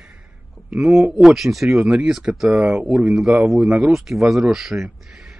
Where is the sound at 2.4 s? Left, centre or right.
Centre.